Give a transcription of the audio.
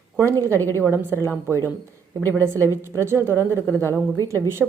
குழந்தைங்களுக்கு அடிக்கடி உடம்பு சரியில்லாமல் போயிடும். இப்படிப்பட்ட சில பிரச்சனை தொடர்ந்து இருக்கிறதால உங்கள் வீட்டில் விஷ